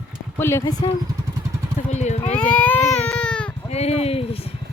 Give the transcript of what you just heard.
Polio খাইছ? Polio, এই যে, এই যে, এই।